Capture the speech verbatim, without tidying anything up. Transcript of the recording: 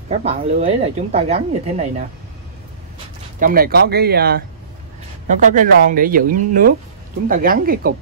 Các bạn lưu ý là chúng ta gắn như thế này nè. Trong này có cái nó có cái ron để giữ nước. Chúng ta gắn cái cục.